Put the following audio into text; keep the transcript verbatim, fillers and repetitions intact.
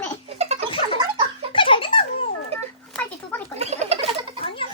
잘 된다고. 빨리 두 번 했거든 지금. 아니야.